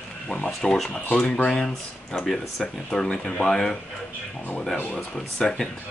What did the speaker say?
One of my stores for my clothing brands. That'll be at the second and third link in bio. I don't know what that was, but second.